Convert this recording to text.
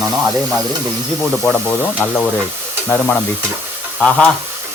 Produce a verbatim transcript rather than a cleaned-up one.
அதே மாதிரி இந்த இஞ்சி பூண்டு போடும் போதும் நல்ல ஒரு நறுமணம் வீசுது. ஆஹா.